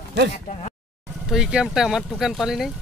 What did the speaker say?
তো এই ক্যাম্পটা আমার টোকেন পালি নেই।